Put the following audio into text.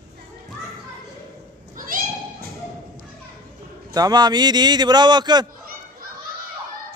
Tamam, iyiydi iyiydi, bravo Akın.